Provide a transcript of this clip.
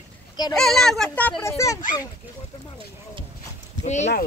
El agua está presente. Sí.